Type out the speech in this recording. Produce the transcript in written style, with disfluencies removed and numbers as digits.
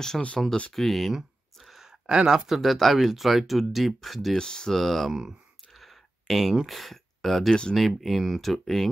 On the screen, and after that I will try to dip this ink, this nib into ink.